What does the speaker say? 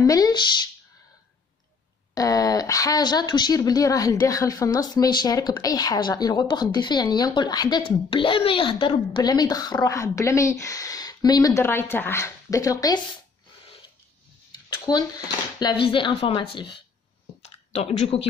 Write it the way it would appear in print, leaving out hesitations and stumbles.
يعملش حاجة تشير باللي راه لداخل في النص، ما يشارك باي حاجة. Il reporte des faits، يعني ينقل احداث بلا ما يهدر، بلا ما يدخل روحه، بلا ما يمد الرأي تاعه. داك القيس تكون la visée informative. Donc du coup.